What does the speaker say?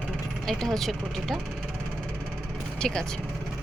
এটা হচ্ছে কোটিটা, ঠিক আছে।